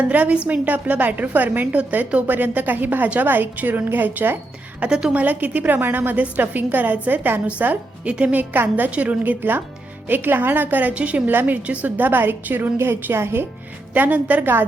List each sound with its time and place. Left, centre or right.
0.0 s a woman's voice: right
4.8 s a woman's voice: centre
5.1 s a woman's voice: right
12.8 s a woman's voice: right
13.9 s a woman's voice: right